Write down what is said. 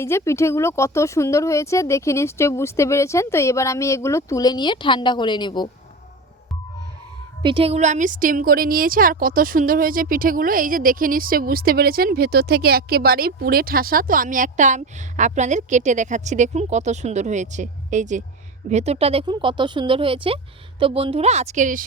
এই যে পিঠেগুলো কত সুন্দর হয়েছে দেখে নিশ্চয়ই বুঝতে পেরেছেন। তো এবার আমি এগুলো তুলে নিয়ে ঠান্ডা করে নেব। পিঠেগুলো আমি স্টিম করে নিয়েছি আর কত সুন্দর হয়েছে পিঠেগুলো, এই যে দেখে নিশ্চয়ই বুঝতে পেরেছেন, ভেতর থেকে একেবারেই পুড়ে ঠাসা। তো আমি একটা আপনাদের কেটে দেখাচ্ছি, দেখুন কত সুন্দর হয়েছে। এই যে ভেতরটা দেখুন কত সুন্দর হয়েছে। তো বন্ধুরা, আজকের